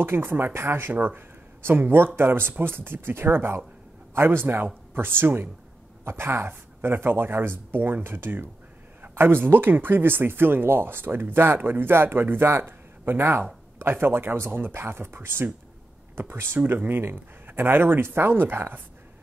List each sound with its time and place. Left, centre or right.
0.0 s speech: right
0.9 s speech: right